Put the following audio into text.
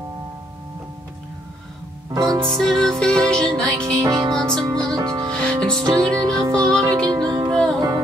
Once in a vision I came on some woods and stood in a fork in the road.